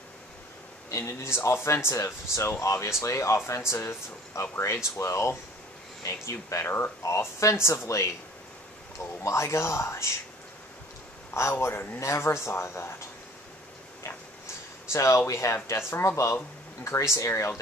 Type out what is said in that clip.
And it is offensive, so obviously offensive upgrades will make you better offensively. Oh my gosh. I would have never thought of that. Yeah. So we have Death from Above, increase aerial